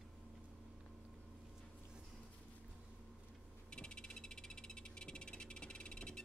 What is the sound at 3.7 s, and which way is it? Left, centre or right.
Frog, centre.